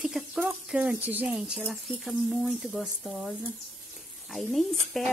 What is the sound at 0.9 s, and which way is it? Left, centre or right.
Speech, right.